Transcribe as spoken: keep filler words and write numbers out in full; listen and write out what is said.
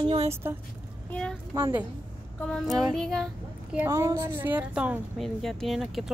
Esta. Mira. Mande. Como mi liga que ya tengo Oh, sí, es cierto. Miren, ya tienen aquí otro.